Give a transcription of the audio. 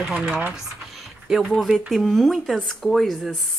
Home office. Eu vou ver, tem muitas coisas.